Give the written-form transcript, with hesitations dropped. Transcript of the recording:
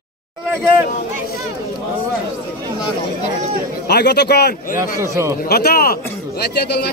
আয় কতক্ষণ? কত?